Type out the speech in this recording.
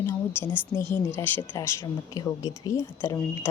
ನಾವು ಜನಸ್ನೇಹಿ ನಿರಾಶ್ರಿತರ ಆಶ್ರಮಕ್ಕೆ ಹೋಗಿದ್ವಿ. ಆ.